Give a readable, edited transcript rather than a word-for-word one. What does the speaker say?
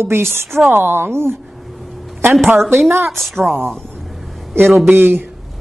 Be strong and partly not strong. It'll be